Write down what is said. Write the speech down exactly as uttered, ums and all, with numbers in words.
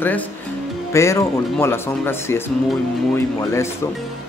tres, pero Ulmo la Sombra sí es muy muy molesto.